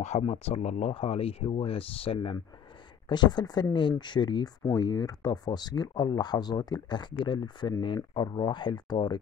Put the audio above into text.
محمد صلى الله عليه وسلم. كشف الفنان شريف منير تفاصيل اللحظات الأخيرة للفنان الراحل طارق.